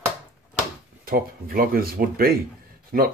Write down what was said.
top vloggers would be. It's not